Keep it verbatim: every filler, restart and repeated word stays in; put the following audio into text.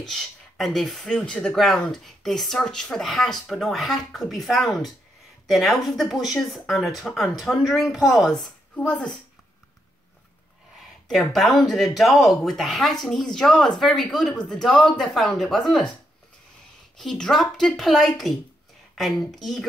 And they flew to the ground. They searched for the hat, but no hat could be found. Then out of the bushes on, a on thundering paws, who was it? There bounded a dog with the hat in his jaws. Very good. It was the dog that found it, wasn't it? He dropped it politely and eager.